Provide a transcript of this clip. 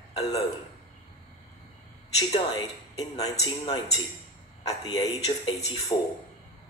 Alone. She died in 1990 at the age of 84.